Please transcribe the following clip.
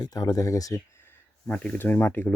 তাহলে দেখা গেছে জমির মাটিগুলো।